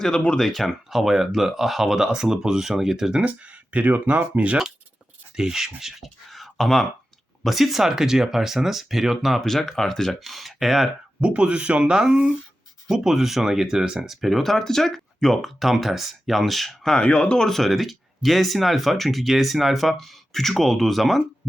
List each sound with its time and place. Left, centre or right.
0.3 s speech: centre
3.2 s speech: right
5.4 s speech: centre
11.2 s speech: centre
17.0 s speech: centre